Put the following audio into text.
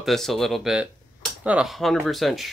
This a little bit. Not 100%